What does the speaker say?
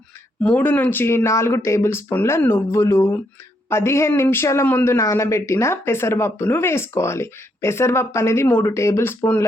3 నుంచి 4 టేబుల్ స్పూన్ల నువ్వులు, 15 నిమిషాల ముందు నానబెట్టిన పెసరపప్పును వేసుకోవాలి. పెసరపప్పు అనేది 3 టేబుల్ స్పూన్ల.